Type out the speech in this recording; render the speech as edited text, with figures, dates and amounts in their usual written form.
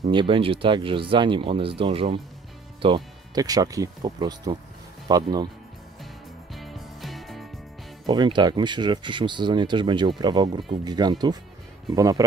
Nie będzie tak, że zanim one zdążą, to te krzaki po prostu padną. Powiem tak, myślę, że w przyszłym sezonie też będzie uprawa ogórków gigantów, bo naprawdę.